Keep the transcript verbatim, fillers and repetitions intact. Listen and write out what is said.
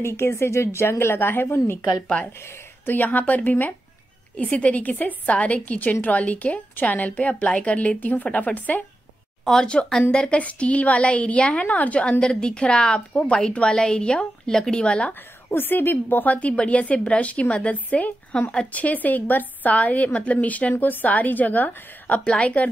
तरीके से जो जंग लगा है वो निकल पाए। तो यहाँ पर भी मैं इसी तरीके से सारे किचन ट्रॉली के चैनल पे अप्लाई कर लेती हूँ फटाफट से। और जो अंदर का स्टील वाला एरिया है ना, और जो अंदर दिख रहा है आपको व्हाइट वाला एरिया, लकड़ी वाला, उसे भी बहुत ही बढ़िया से ब्रश की मदद से हम अच्छे से एक बार सारे मतलब मिश्रण को सारी जगह अप्लाई कर।